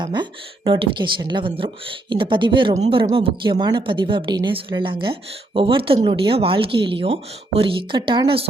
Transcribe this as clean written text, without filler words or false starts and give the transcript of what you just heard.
நோட்டிஃபிகேஷனில் வந்துடும். இந்த பதிவு ரொம்ப ரொம்ப முக்கியமான பதிவு அப்படின்னே சொல்லலாங்க. ஒவ்வொருத்தங்களுடைய வாழ்க்கையிலையும் ஒரு இக்கட்டான